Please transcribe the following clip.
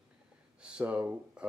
So.